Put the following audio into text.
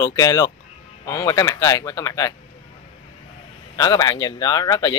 Ok luôn. Quay cái mặt rồi, quay cái mặt rồi. Đó các bạn nhìn nó rất là dễ.